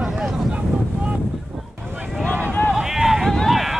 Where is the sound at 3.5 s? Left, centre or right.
Centre.